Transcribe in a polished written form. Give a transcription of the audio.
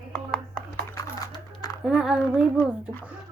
Hemen arabayı bozduk.